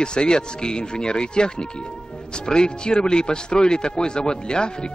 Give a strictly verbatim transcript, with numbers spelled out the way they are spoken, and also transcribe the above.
Советские инженеры и техники спроектировали и построили такой завод для Африки.